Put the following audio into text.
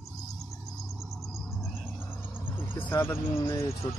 इसके साथ अभी हमने छोटा।